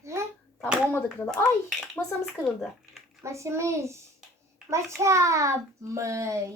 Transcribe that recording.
Tam olmadı, kırıldı. Ay, masamız kırıldı. Masamız. Masamız.